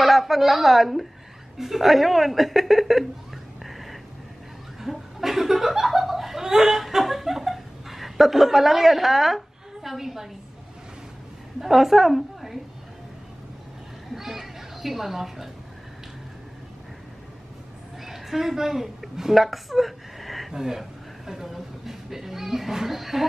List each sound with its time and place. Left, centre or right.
0.0 s a woman's voice: centre
3.6 s a sound: centre
4.8 s speech: centre
11.6 s speech: centre
14.1 s speech: centre
18.0 s a woman's voice: centre
20.5 s speech: centre